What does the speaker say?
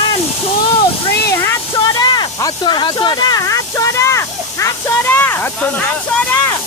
One, two, three, hard shoulder. हात सोड, हात सोड. Hard shoulder, hard shoulder. हात सोड. Hard shoulder.